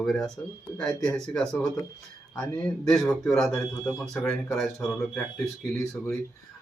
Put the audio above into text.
वगैरे असं एक ऐतिहासिक असं होतं आणि देशभक्तीवर आधारित होतं. मग सगळ्यांनी करायचं ठरवलं, प्रॅक्टिस केली सगळी.